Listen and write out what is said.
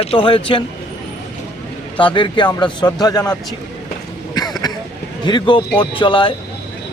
হয়েছেন, তাদেরকে আমরা শ্রদ্ধা জানাচ্ছি। দীর্ঘ পথ চলায়।